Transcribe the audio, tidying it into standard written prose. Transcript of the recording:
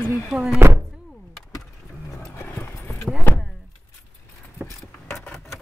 Be pulling it too. Yeah.